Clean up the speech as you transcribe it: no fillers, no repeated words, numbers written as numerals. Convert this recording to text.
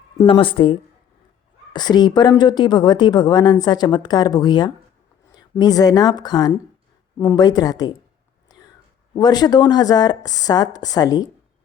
नमस्ते. श्री परमज्योती भगवती भगवानांचा चमत्कार बघूया. मी जैनाब खान, मुंबईत राहते. वर्ष 2007 साली.